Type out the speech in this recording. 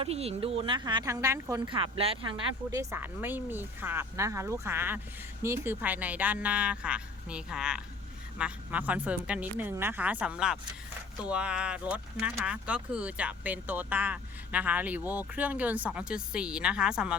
ที่หญิงดูนะคะ ทางด้านคนขับและทางด้านผู้โดยสารไม่มีขาดนะคะ ลูกค้านี่คือภายในด้านหน้าค่ะ นี่ค่ะ มา confirm กันนิดนึงนะคะสำหรับ ตัวรถนะคะก็คือจะเป็นโตโยต้านะคะรีโวเครื่องยนต์ 2.4 นะคะสำหรับ